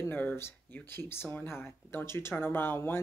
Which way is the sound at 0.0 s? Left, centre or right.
Left.